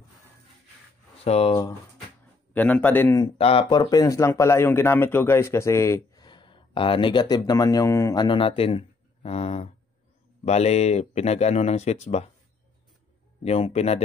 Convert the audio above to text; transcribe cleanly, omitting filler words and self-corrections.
So, ganun pa din. 4 pins lang pala yung ginamit ko guys kasi negative naman yung ano natin. Bale, pinag-ano ng switch ba? Yung.